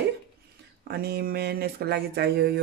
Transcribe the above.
अनि मेन यसको लागि चाहियो यो।